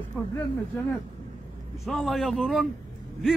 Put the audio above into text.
Shpërblen me xhenet. Inshallah ja dhuron.